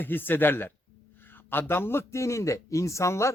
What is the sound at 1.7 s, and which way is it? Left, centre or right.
Speech, left.